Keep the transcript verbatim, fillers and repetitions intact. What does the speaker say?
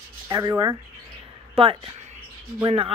everywhere. But when